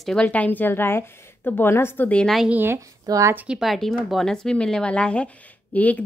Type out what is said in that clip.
Festival time चल रहा है तो बोनस तो देना ही है। तो आज की पार्टी में बोनस भी मिलने वाला है। एक।